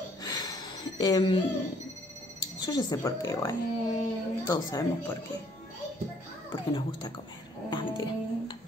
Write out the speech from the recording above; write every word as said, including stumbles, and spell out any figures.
Eh, yo ya sé por qué igual. Todos sabemos por qué. Porque nos gusta comer. No, mentira.